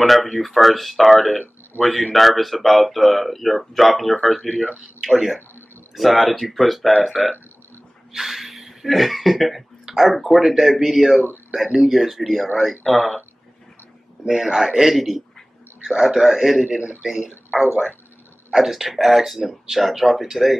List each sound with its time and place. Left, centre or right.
0.0 s a man's voice: centre
14.2 s a man's voice: centre
16.6 s a man's voice: right
18.5 s speech: centre